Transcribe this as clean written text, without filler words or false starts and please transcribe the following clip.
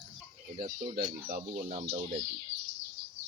এটা তো উঠাবি, বাবু নামটা উঠাবি।